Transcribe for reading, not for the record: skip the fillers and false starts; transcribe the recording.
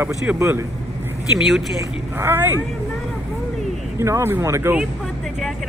But she a bully. Give me your jacket. All right. I am not a bully. You know, I don't even want to go. He put the jacket.